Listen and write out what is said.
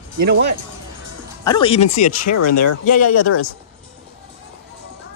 You know what? I don't even see a chair in there. Yeah, there is.